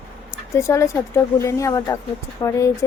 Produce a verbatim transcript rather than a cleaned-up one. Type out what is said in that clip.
তো চলো ছাতুটা গুলে নিয়ে আবার দেখা হচ্ছে পরে। এই যে।